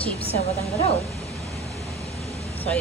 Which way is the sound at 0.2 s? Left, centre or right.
Centre.